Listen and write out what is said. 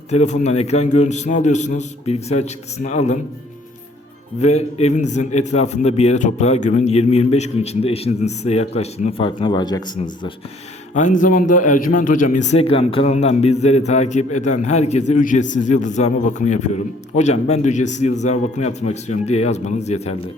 Telefondan ekran görüntüsünü alıyorsunuz, bilgisayar çıktısını alın ve evinizin etrafında bir yere toprağa gömün. 20-25 gün içinde eşinizin size yaklaştığının farkına varacaksınızdır. Aynı zamanda Ercüment Hocam Instagram kanalından bizleri takip eden herkese ücretsiz yıldızname bakımı yapıyorum. Hocam ben de ücretsiz yıldızname bakımı yaptırmak istiyorum diye yazmanız yeterli.